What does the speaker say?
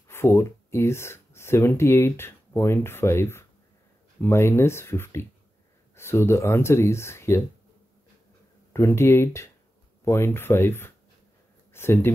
4 is 78.5 minus 50. So the answer is here 28.5 centimeter.